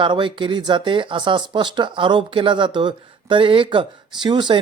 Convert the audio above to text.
कारवाई केली जाते असा स्पष्ट आरोप केला जातो. तर एक शिवसैनिक.